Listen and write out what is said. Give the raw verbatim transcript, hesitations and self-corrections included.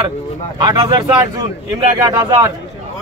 আট হাজার চার জুন ইমরাকে আট হাজার।